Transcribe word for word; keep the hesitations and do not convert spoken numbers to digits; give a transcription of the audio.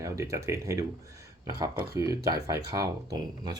แล้วเดี๋ยวจะ test ให้ดู นะครับ ก็คือจ่ายไฟเข้าตรงหน้า